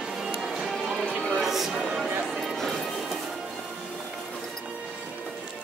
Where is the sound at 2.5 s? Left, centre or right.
Centre.